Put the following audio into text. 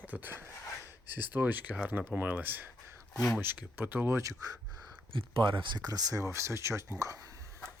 Тут всі стоечки гарно помились. Клумочки, потолочок відпарився красиво, все чотенько.